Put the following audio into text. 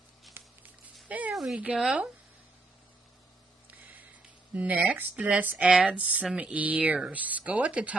There we go. Next, let's add some ears. Go at the top.